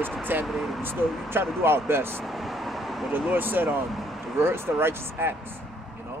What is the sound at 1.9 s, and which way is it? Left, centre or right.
Speech, right.